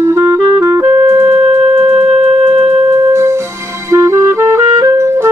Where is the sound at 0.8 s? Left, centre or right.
Right.